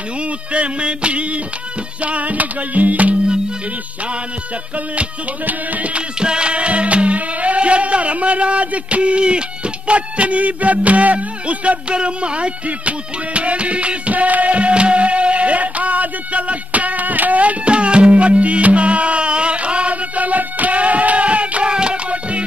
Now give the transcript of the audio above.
New ते मैं भी जान गई तेरी शान शकल सुथरी से। ये धर्मराज की पत्नी बेबे उस ब्रह्मा की पुत्री से। आज तलक जान पट्टी। आज तलक।